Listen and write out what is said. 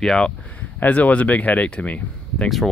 You out, as it was a big headache to me. Thanks for watching.